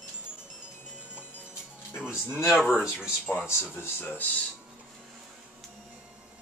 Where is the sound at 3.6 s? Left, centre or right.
Left.